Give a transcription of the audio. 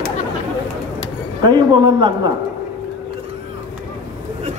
काही बोलायला लागला.